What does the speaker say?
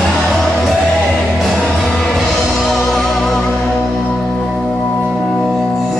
How great.